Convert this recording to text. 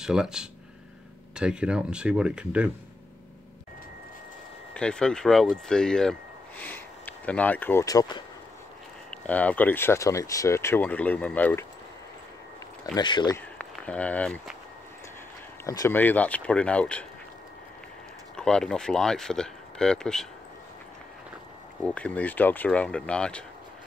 So let's take it out and see what it can do. Okay folks, we're out with the Nitecore Tuc. I've got it set on its 200 lumen mode initially, and to me that's putting out quite enough light for the purpose, walking these dogs around at night.